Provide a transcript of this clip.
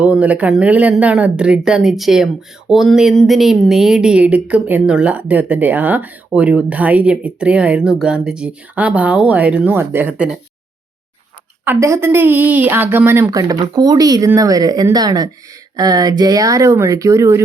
ഒന്നുമില്ല. കണ്ണുകളിൽ എന്താണ്? ദൃഢനിശ്ചയം, ഒന്ന് എന്തിനേയും നേടിയെടുക്കും എന്നുള്ള അദ്ദേഹത്തിന്റെ ആ ഒരു ധൈര്യം. ഇത്രയുമായിരുന്നു ഗാന്ധിജി. ആ ഭാവമായിരുന്നു അദ്ദേഹത്തിന്. അദ്ദേഹത്തിന്റെ ഈ ആഗമനം കണ്ടപ്പോൾ കൂടിയിരുന്നവർ എന്താണ് ജയാരവം മുഴക്കി. ഒരു